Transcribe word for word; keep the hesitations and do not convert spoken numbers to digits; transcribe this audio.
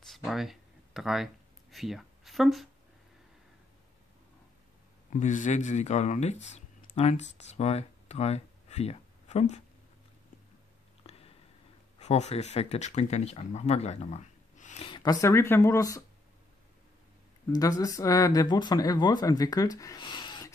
zwei, drei, vier, fünf. Und wie Sie sehen, Sie gerade noch nichts. eins, zwei, drei, vier, fünf. Vorführeffekt, jetzt springt er nicht an. Machen wir gleich nochmal. Was ist der Replay-Modus? Das ist, äh, der wurde von L. Wolf entwickelt.